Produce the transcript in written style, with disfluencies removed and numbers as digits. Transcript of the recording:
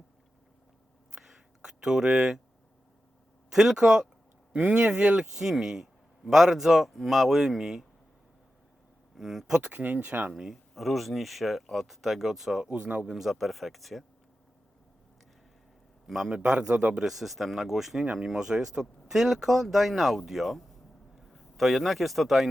Który tylko niewielkimi, bardzo małymi potknięciami różni się od tego, co uznałbym za perfekcję. Mamy bardzo dobry system nagłośnienia, mimo że jest to tylko Dynaudio, to jednak jest to.